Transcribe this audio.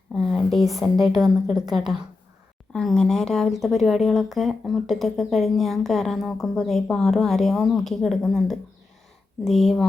ഡീസന്റായിട്ട് വന്ന് കിടക്കാട്ടോ. അങ്ങനെ രാവിലത്തെ പരിപാടികളൊക്കെ മുറ്റത്തൊക്കെ കഴിഞ്ഞ് ഞാൻ കയറാൻ നോക്കുമ്പോൾ ദേ പാറു ആരെയോ നോക്കി കിടക്കുന്നുണ്ട്. ദേ.